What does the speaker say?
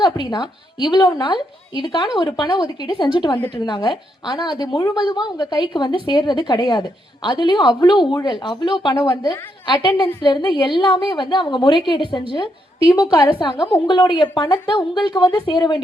அப்படின்னா இவ்வளவு நாள் இதுக்கான ஒரு பண ஒதுக்கீடு செஞ்சுட்டு வந்துட்டு இருந்தாங்க. ஆனா அது முழுவதுமா உங்க கைக்கு வந்து சேர்றது கிடையாது. அதுலயும் அவ்வளோ ஊழல், அவ்வளோ பணம் வந்து அட்டெண்டன்ஸ்ல இருந்து எல்லாமே வந்து அவங்க முறைகேடு செஞ்சு திமுக அரசாங்கம் உங்களுடைய பணத்தை உங்களுக்கு வந்து சேர வேண்டிய.